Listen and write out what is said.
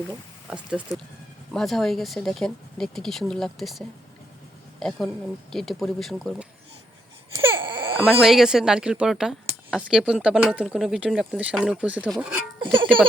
আস্তে আস্তে ভাজা হয়ে গেছে, দেখেন দেখতে কি সুন্দর লাগতেছে। এখন আমি কেটে পরিবেশন করব। আমার হয়ে গেছে নারকেল পরোটা। আজকে এ পর্যন্ত আবার নতুন কোনো ভিডিও নিয়ে আপনাদের সামনে উপস্থিত হব। দেখতে।